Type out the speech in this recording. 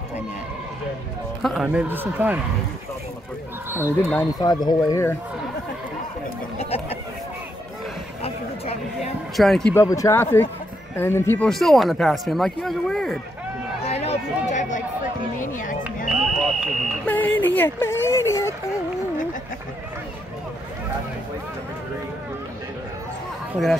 Time yet. I made it just in time. Only did 95 the whole way here. After the traffic jam. Trying to keep up with traffic, and then people are still wanting to pass me. I'm like, you guys are weird. I know, people drive like freaking maniacs, man. Maniac, maniac. Oh. Look at that.